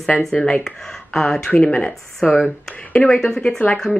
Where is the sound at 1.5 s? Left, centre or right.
Left.